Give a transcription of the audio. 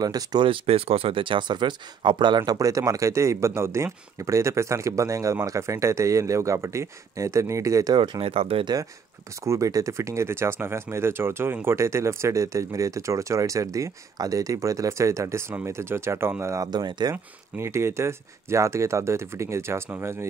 అంటే storage space కోసం అయితే చేస్తారు ఫ్రెండ్స్. అప్పుడు అలాంటప్పుడు అయితే మనకైతే ఇబ్బంది అవుద్ది. ఇప్పుడైతే ప్రస్తుతానికి ఇబ్బంది ఏం కాదు, మనకు ఆ ఫ్రంట్ అయితే ఏం లేవు కాబట్టి నేనైతే నీట్గా అయితే వాటిని అయితే అర్థం అయితే స్క్రూ పెట్టి అయితే ఫిట్టింగ్ అయితే చేస్తున్నా ఫ్రెండ్స్. మీరైతే చూడొచ్చు. ఇంకోటి అయితే లెఫ్ట్ సైడ్ అయితే మీరైతే చూడొచ్చు, రైట్ సైడ్ది అదైతే ఇప్పుడైతే లెఫ్ట్ సైడ్ అయితే అంటిస్తున్నాం. మీరైతే చూడొచ్చు ఎట్లా ఉంది అర్థం అయితే నీట్గా అయితే జాగ్రత్తగా అయితే అర్థం అయితే ఫిట్టింగ్ అయితే చేస్తున్నాం ఫ్రెండ్స్.